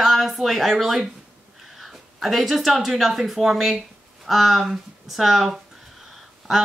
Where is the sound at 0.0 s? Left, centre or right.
Centre.